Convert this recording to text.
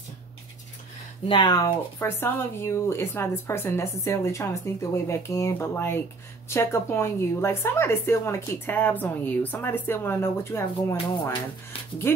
Now, for some of you, it's not this person necessarily trying to sneak their way back in, but like check up on you. Like somebody still want to keep tabs on you. Somebody still want to know what you have going on. Give